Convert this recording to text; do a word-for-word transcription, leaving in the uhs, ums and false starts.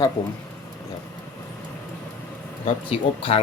ครับผมครับ ครับสีอบคาง